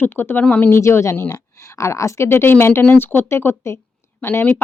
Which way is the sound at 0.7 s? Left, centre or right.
Left.